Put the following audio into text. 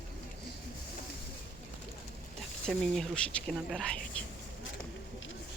Так, це мені грушечки набирають.